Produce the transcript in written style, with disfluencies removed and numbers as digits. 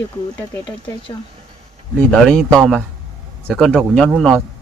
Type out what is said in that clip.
Cụ ta kể tao chơi cho. Đi đỡ đến to mà. Sẽ con cho của nhau hôm nào.